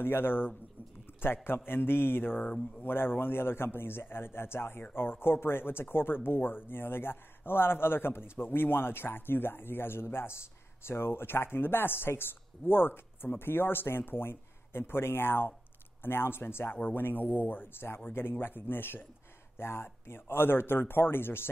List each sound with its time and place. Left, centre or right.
0.0 s speech: left
16.7 s speech: left
17.8 s speech: left